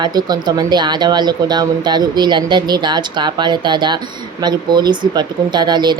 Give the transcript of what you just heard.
కొంతమంది ఆడవాళ్ళు కూడా ఉంటారు. వీళ్ళందరినీ రాజ్ కాపాడతాడా? మరి పోలీసులు పట్టుకుంటారా లేదా?